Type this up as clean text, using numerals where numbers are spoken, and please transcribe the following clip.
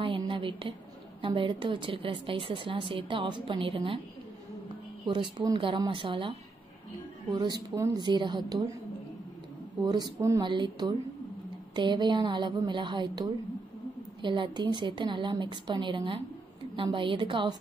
எண்ணெய் விட்டு நம்ம எடுத்து வச்சுருக்கிற ஸ்பைசஸ்லாம் சேர்த்து ஆஃப் பண்ணிடுங்க. ஒரு ஸ்பூன் கரம் மசாலா, ஒரு ஸ்பூன் ஜீரகத்தூள், ஒரு ஸ்பூன் மல்லித்தூள், தேவையான அளவு மிளகாய்த்தூள் எல்லாத்தையும் சேர்த்து நல்லா மிக்ஸ் பண்ணிடுங்க. நம்ம எதுக்கு ஆஃப்